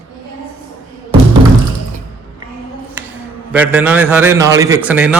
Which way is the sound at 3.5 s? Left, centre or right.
Centre.